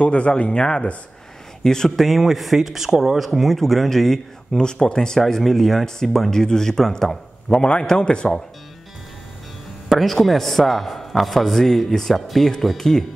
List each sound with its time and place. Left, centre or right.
0.0 s speech: left
1.6 s speech: centre
2.0 s speech: centre
3.3 s speech: centre
4.6 s speech: left
5.4 s a man's voice: centre; by 8.3 s left
9.8 s a sound: centre
10.2 s speech: centre